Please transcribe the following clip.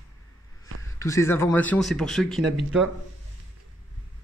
Toutes ces informations, c'est pour ceux qui n'habitent pas.